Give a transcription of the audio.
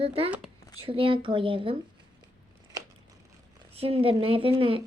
Da şuraya koyalım. Şimdi Merine.